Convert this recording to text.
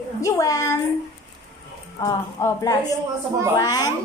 You won. Oh, plus. One.